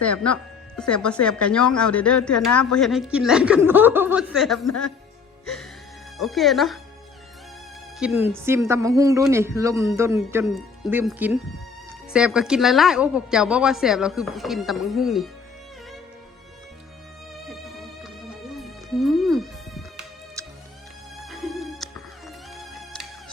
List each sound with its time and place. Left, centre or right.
0.0 s a woman's voice: centre
6.1 s a woman's voice: centre
7.9 s a woman's voice: centre
18.6 s music: centre